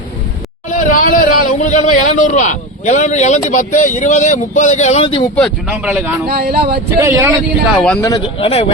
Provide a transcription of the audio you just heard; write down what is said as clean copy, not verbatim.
ராலு ராலு உங்களுக்கு 700 ரூபா. 700, 710, 20, 30, 730. சுண்ணாம்பு காணும். எல்லாம் வச்சு 700 வந்தேன்னு.